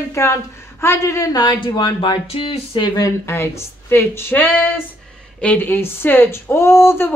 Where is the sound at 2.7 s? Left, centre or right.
Left.